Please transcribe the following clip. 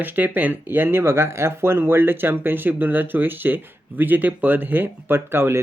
व्हर्स्टॅपेन यांनी बघा F1 world championship 2024चे विजेतेपद हे पटकावले.